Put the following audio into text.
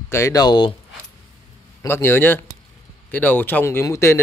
Cái đầu, bác nhớ nhá, cái đầu trong cái mũi tên.